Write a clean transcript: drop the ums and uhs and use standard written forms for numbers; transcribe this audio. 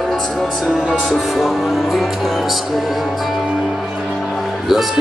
Uns trotzdem noch so freuen wie ein kleines Kind. Das